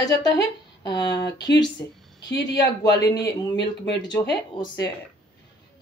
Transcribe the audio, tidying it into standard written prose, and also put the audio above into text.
जाता है खीर से, खीर या ग्वालिनी मिल्क मेड जो है उससे।